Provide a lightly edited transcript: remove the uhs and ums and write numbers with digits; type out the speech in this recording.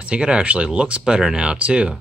I think it actually looks better now too.